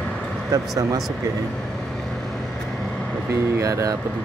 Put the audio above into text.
Kita bisa masuk ya, tapi nggak ada petugas.